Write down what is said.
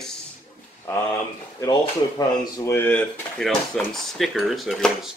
It also comes with, you know, some stickers, so if you want to